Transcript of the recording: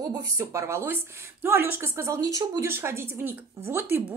Обувь, все порвалось. Ну, Алешка сказал, ничего, будешь ходить в них. Вот и